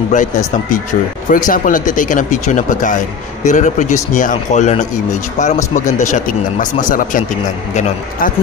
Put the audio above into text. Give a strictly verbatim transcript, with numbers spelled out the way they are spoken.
Brightness ng picture. For example, nagte-take ka ng picture ng pagkain, nire-reproduce niya ang color ng image para mas maganda siya tingnan, mas masarap siyang tingnan, ganon. At